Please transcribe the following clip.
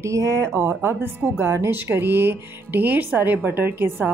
है और अब इसको गार्निश करिए ढेर सारे बटर के साथ।